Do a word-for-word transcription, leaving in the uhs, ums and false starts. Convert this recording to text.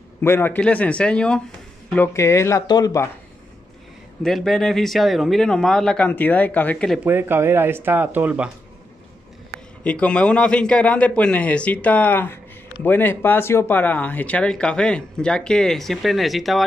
Bueno, aquí les enseño lo que es la tolva del beneficiadero. Miren nomás la cantidad de café que le puede caber a esta tolva. Y como es una finca grande, pues necesita buen espacio para echar el café, ya que siempre necesita varios.